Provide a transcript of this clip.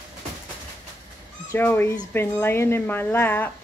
Joey's been laying in my lap.